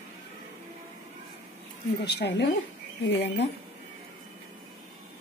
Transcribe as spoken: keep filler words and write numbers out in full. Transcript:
ఇంకో స్టైలు ఈ విధంగా.